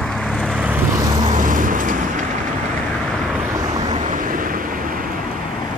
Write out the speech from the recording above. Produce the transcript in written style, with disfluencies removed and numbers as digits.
(no speech)